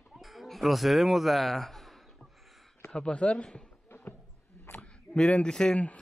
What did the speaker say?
Procedemos a pasar. Miren, dicen.